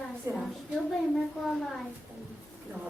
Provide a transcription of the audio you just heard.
Наш любий Миколайку.